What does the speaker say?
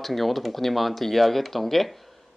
같은 경우도 봉코님한테 이야기했던 게.